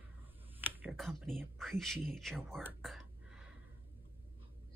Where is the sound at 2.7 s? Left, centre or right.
Centre.